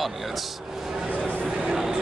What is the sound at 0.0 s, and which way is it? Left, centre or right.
Speech, centre.